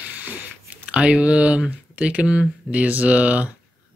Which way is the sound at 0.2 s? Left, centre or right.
Right.